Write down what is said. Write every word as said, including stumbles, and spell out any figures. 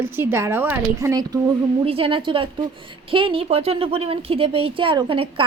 বলছি দাঁড়াও, আর এখানে একটু মুড়ি চানাচুর একটু খেয়ে নিই, প্রচণ্ড পরিমাণ খিদে পেয়েছে। আর ওখানে।